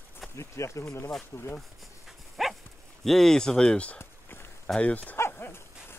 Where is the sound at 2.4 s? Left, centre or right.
Centre.